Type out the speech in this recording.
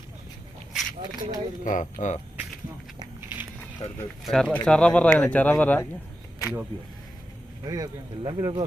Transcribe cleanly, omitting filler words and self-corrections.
ആ ആ. ചറപറയാണ്, ചറപറ. എല്ലാം.